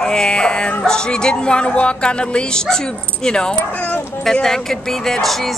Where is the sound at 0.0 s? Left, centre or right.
Centre.